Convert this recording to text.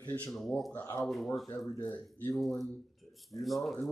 To walk an hour to work every day, even when, you know, it